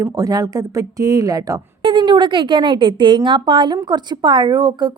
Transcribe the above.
ഒരാൾക്കത് പറ്റിയേയില്ല കേട്ടോ. ഇതിന്റെ കൂടെ കഴിക്കാനായിട്ട് തേങ്ങാപ്പാലും കുറച്ച് പഴവും ഒക്കെ.